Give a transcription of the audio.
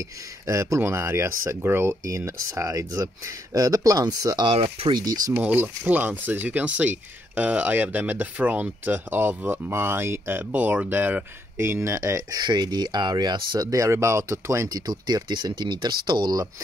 Pulmonarias grow in size. The plants are pretty small plants, as you can see. I have them at the front of my border in shady areas. They are about 20 to 30 centimeters tall.